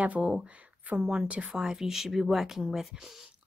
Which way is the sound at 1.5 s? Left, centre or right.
Centre.